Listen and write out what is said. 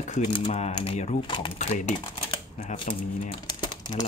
คืนมาในรูปของเครดิตนะครับ ตรงนี้เนี่ย งั้น